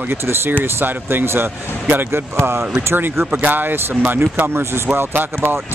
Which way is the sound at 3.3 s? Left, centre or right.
Right.